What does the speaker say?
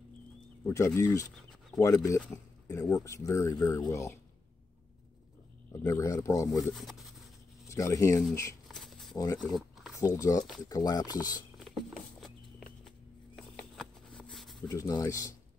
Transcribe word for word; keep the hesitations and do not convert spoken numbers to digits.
which I've used quite a bit, and it works very, very well. I've never had a problem with it. It's got a hinge on it. It folds up, it collapses, which is nice.